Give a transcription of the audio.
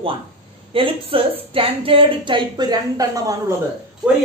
1. Ellipse standard type രണ്ടെണ്ണമാണുള്ളത്. ഒരു